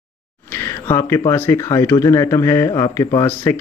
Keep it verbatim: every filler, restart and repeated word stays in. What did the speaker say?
आपके पास एक hydrogen atom है, आपके पास।